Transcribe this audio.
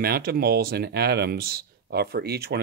Amount of moles and atoms for each one.